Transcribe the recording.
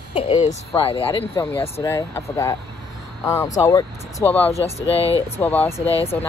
It is Friday. I didn't film yesterday. I forgot. So I worked 12 hours yesterday, 12 hours today. So now